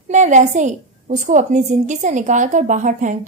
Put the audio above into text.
मैं वैसे ही उसको अपनी जिंदगी से निकाल कर बाहर फेंक।